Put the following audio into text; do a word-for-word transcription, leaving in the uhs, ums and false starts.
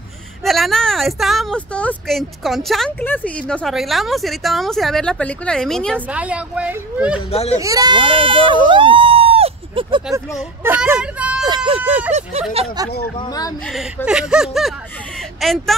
De la nada, estábamos todos en, con chanclas y nos arreglamos y ahorita vamos a ir a ver la película de Minions. Con sandalia, güey. Con sandalia. ¡Mira! Respeta el flow. Respeta el flow, mami, respeta el flow. Entonces,